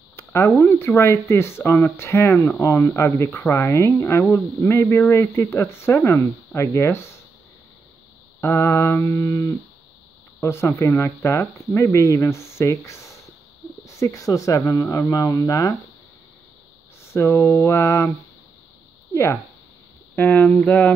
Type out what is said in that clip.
I wouldn't rate this on a 10 on Ugly Crying. I would maybe rate it at 7, I guess. Or something like that. Maybe even 6. 6 or 7, around that. So, yeah. And